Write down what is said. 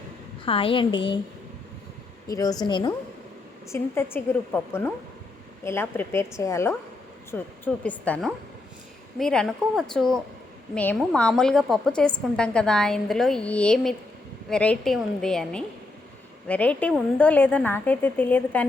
Hi అండి, ఈరోజు నేను చింత చిగురు పప్పును ఎలా ప్రిపేర్ చేయాలో చూపిస్తాను. మీరు అనుకోవచ్చు, మేము మామూలుగా పప్పు చేసుకుంటాం కదా, ఇందులో ఏమి వెరైటీ ఉంది అని. వెరైటీ ఉందో లేదో నాకైతే తెలియదు, కానీ.